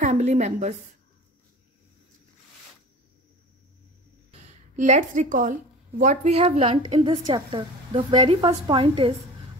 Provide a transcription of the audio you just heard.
Family members. Let's recall what we have learnt in this chapter. The very first point is,